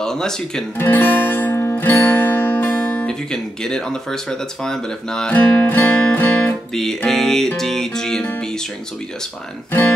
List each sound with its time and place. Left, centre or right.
0.0 s speech: centre
0.7 s music: left
3.1 s speech: centre
5.3 s music: left
6.7 s music: centre
7.1 s speech: centre
9.7 s music: left